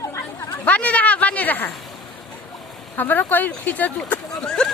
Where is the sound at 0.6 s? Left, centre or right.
Centre.